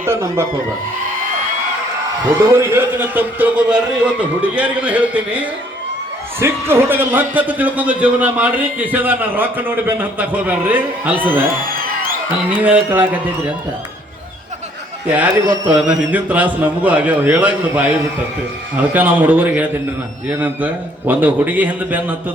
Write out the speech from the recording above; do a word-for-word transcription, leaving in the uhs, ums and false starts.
ನಂಬಕ್ ಹೋಗ್ಬೇಡ. ಹುಡುಗರಿಗೆ ಹೇಳ್ತೀನಿ, ತಪ್ಪು ತಿಳ್ಕೊಬ್ಯಾಡ್ರಿ. ಇವತ್ತು ಹುಡುಗಿಯರಿಗೂ ಹೇಳ್ತೀನಿ, ಸಿಕ್ಕ ಹುಡುಗ ಲಕ್ಕತ್ತ ತಿಳ್ಕೊಂಡು ಜೀವನ ಮಾಡ್ರಿ. ಕಿಶೆದ ರೊಕ್ಕ ನೋಡಿ ಬೆನ್ನ ಹತ್ತಕ್ ಹೋಗ್ಬ್ಯಾಡ್ರಿ. ಅಲ್ಸದ ಅಲ್ಲಿ ನೀವೇ ಕಳಾಕತ್ತಿದ್ರಿ ಅಂತ. ಯಾರಿಗ್ ಗೊತ್ತ, ನನ್ನ ಹಿಂದಿನ ತ್ರಾಸ ನಮಗೂ ಆಗ್ಯಾವ, ಹೇಳಂಗಿಲ್ಲ ಬಾಯಿ ಬಿಟ್ಟಂತೆ. ಅದಕ್ಕ ನಮ್ಮ ಹುಡುಗರಿಗೆ ಹೇಳ್ತೀನಿ ನಾ. ಏನಂತ? ಒಂದು ಹುಡುಗಿ ಹಿಂದೆ ಬೆನ್ನ ಹತ್ತದ.